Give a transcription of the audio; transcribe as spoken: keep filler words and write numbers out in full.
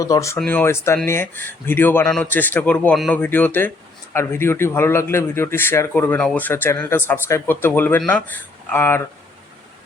দর্শনীয় স্থান নিয়ে ভিডিও বানানোর চেষ্টা করব অন্য ভিডিওতে। আর ভিডিওটি ভালো লাগলে ভিডিওটি শেয়ার করবেন অবশ্যই, চ্যানেলটা সাবস্ক্রাইব করতে ভুলবেন না। আর।